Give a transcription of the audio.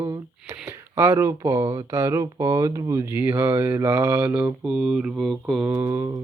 আরো পথ, আরো পথ বুঝি হয় লাল পূর্ব কোণ।